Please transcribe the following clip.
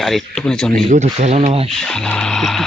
আর একটুকুনি জন্য ধরতে পারলাম না ভাই। শালা।